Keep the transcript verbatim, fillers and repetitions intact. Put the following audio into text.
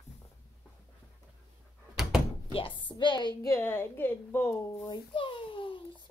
Yes, very good. Good boy. Yay.